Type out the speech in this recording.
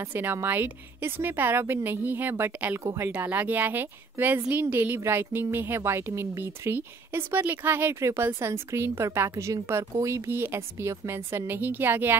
Niacinamide, इसमें paraben नहीं है बट अल्कोहल डाला गया है। Vaseline daily brightening में है विटामिन B3। इस पर लिखा है ट्रिपल सनस्क्रीन, पर पैकेजिंग पर कोई भी SPF mention नहीं किया गया।